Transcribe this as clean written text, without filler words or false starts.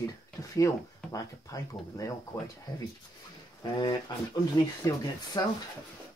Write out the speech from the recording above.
To feel like a pipe organ. They are quite heavy. And underneath the organ itself,